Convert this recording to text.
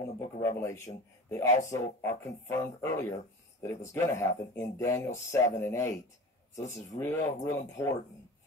In the book of Revelation. They also are confirmed earlier that it was going to happen in Daniel 7 and 8. So this is real, real important.